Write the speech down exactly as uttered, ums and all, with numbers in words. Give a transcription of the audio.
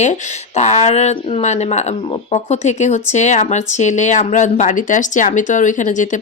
তার মানে পক্ষ থেকে হচ্ছে আমার ছেলে, আমরা বাড়িতে আসছি, আমি তো আর ওইখানে যেতে।